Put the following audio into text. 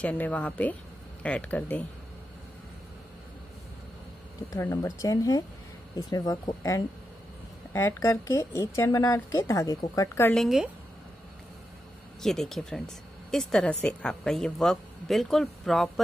चैन में वहाँ पे ऐड कर दें। जो third number chain है इसमें वर्क को ऐड करके एक चैन बना के धागे को कट कर लेंगे। ये देखिए फ्रेंड्स, इस तरह से आपका ये वर्क बिल्कुल प्रॉपर।